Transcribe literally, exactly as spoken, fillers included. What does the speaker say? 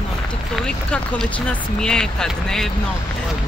To je tolika količina smijeha dnevno.